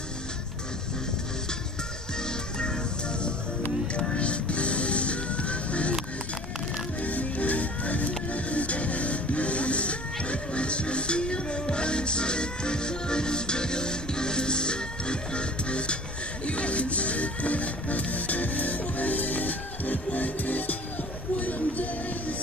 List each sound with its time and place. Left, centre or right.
2.2 s music: left
7.0 s music: left
21.4 s a sound: left